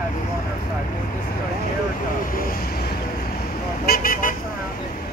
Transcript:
On our sideboard. This is our Jericho. So I put around it.